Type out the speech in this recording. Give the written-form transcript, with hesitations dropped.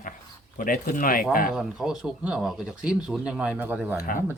ผู้ใดทุนหน่อย ของ ก็ เขาสุกเหือว่าก็จากซีนศูนย์อย่างน้อยแม่ก็ได้ว่า ครับ มัน